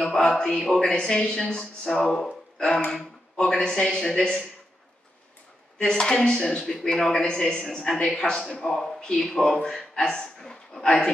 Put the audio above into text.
About the organizations, so there's tensions between organizations and their custom or people, as I think.